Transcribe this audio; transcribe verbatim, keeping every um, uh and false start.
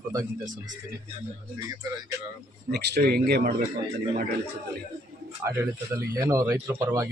ಕೃತಜ್ಞತೆ ಸಲ್ಲಿಸ್ತೀನಿ. ನೆಕ್ಸ್ಟ್ ಹೆಂಗೆ ಮಾಡಬೇಕು ಅಂತ ನಿಮ್ಮ ಆಡಳಿತದಲ್ಲಿ? ಆಡಳಿತದಲ್ಲಿ ಏನೋ ರೈತರ ಪರವಾಗಿ.